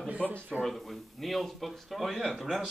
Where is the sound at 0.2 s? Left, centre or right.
Left.